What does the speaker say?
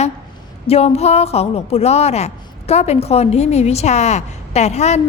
โยมพ่อของหลวงปู่รอดอ่ะก็เป็นคนที่มีวิชา แต่ท่าน